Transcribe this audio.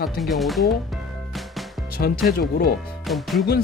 같은 경우도 전체적으로 좀 붉은.